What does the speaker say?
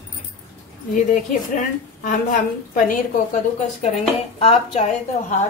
ये देखिए फ्रेंड, हम पनीर को कद्दूकस करेंगे। आप चाहे तो हाथ।